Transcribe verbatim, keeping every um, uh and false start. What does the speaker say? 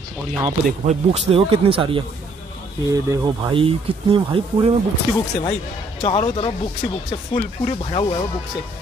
और यहाँ पे देखो भाई बुक्स देखो कितनी सारी है। ये देखो भाई कितनी भाई पूरे में बुक्स ही बुक्स है भाई, चारों तरफ बुक्स ही बुक्स है, फुल पूरे भरा हुआ है वो बुक से।